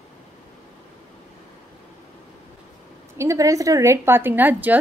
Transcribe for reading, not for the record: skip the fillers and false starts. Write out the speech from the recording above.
இந்த பிரைடல் செட்டோட ரேட் பார்த்தீங்கன்னா ஜஸ்ட்